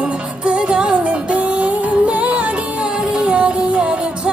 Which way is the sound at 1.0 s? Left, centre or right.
Right.